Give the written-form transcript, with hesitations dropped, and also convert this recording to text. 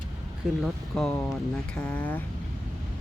ขึ้นรถก่อนนะคะ